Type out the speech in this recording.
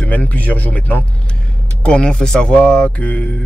Semaines, plusieurs jours maintenant, qu'on nous fait savoir que